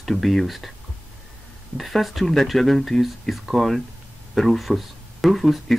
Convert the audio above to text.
To be used. The first tool that you are going to use is called Rufus. Rufus is